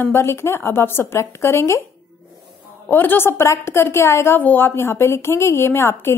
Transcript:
Number लिखना है। अब आप सब्ट्रैक्ट करेंगे और जो सब्ट्रैक्ट करके आएगा वो आप यहाँ पे लिखेंगे। ये मैं आपके